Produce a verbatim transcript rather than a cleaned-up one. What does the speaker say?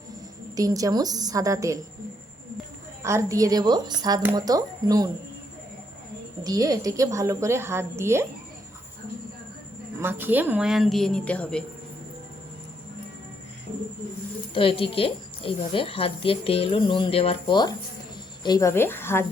তিন চামচ সাদা তেল, আর দিয়ে দেব স্বাদ মতো নুন। দিয়ে এটিকে ভালো করে হাত দিয়ে মাখিয়ে ময়ান দিয়ে নিতে হবে। তো এটিকে এইভাবে হাত দিয়ে তেল ও নুন দেওয়ার পর এইভাবে হাত।